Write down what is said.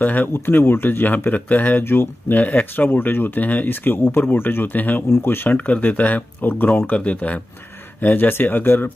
है उतने वोल्टेज यहाँ पे रखता है। जो एक्स्ट्रा वोल्टेज होते हैं, इसके ऊपर वोल्टेज होते हैं, उनको शंट कर देता है और ग्राउंड कर देता है। जैसे अगर